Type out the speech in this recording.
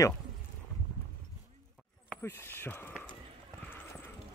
よ。よいしょ。